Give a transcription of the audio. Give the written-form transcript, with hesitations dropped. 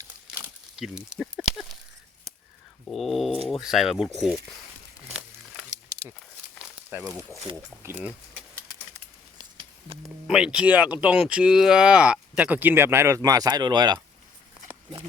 กิน โอ้ใส่แบบบุญโขก ใส่แบบบุญโขกกิน ไม่เชื่อก็ต้องเชื่อแต่ก็กินแบบไหนเรามาซ้ายลอยๆล่ะ